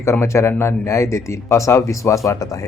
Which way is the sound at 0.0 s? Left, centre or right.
Left.